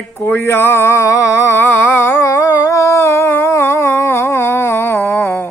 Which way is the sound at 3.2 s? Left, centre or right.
Left.